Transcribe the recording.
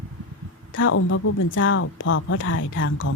ถ้าองค์พระผู้เป็นเจ้าพอพระทัยทางของ